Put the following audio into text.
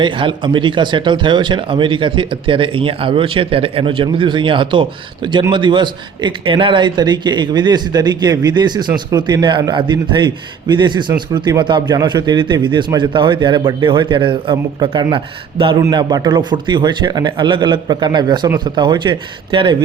હાલ America settle થયો છે અને અમેરિકાથી અત્યારે અહીંયા આવ્યો છે, ત્યારે એનો જન્મદિવસ અહીંયા હતો. તો જન્મદિવસ એક એનઆરઆઈ તરીકે, એક વિદેશી તરીકે, વિદેશી સંસ્કૃતિને આધીન થઈ, વિદેશી સંસ્કૃતિમાં તો આપ જાણો છો તે રીતે વિદેશમાં જતા હોય ત્યારે બર્થડે હોય ત્યારે અમુક પ્રકારના દારૂના બાટલો ફૂટતી હોય છે અને અલગ અલગ પ્રકારના વ્યસનો થતા હોય છે, ત્યારે.